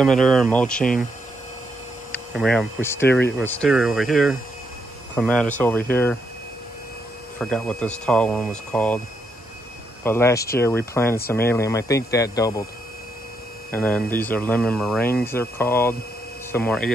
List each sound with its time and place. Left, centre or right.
0.0 s speech: centre
2.1 s speech: centre
3.1 s speech: left
3.3 s speech: centre
7.3 s speech: centre
10.0 s speech: centre
13.7 s speech: centre